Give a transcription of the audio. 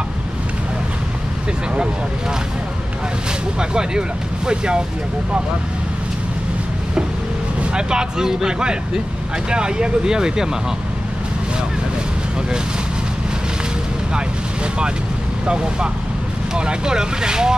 谢谢，感谢你啊！哎，500块就了，过招去啊，500块。哎，8只500块啦。哎，这阿姨个你还袂点嘛吼？没有，还没。 OK。来，500，走500。哦，来，个人不讲我。